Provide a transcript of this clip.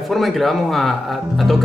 La forma en que la vamos a tocar.